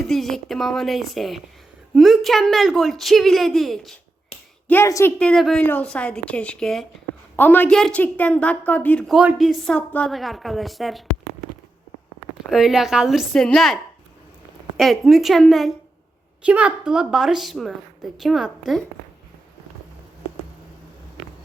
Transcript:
Diyecektim ama neyse. Mükemmel gol, çiviledik. Gerçekte de böyle olsaydı keşke. Ama gerçekten dakika bir gol bir sapladık arkadaşlar. Öyle kalırsın lan. Evet, mükemmel. Kim attı la? Barış mı attı? Kim attı?